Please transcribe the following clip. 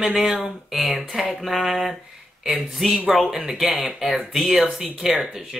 Eminem and Tech N9ne and Z-Ro in the game as DLC characters. You